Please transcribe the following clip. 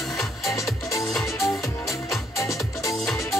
(no speech)